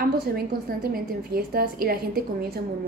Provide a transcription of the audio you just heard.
Ambos se ven constantemente en fiestas y la gente comienza a murmurar.